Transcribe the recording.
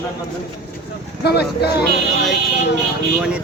नमस्कार. एक युवा नेते.